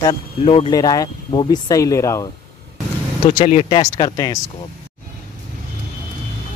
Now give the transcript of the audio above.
Load ले रहा है वो भी सही ले रहा हो। तो चलिए टेस्ट करते हैं इसको।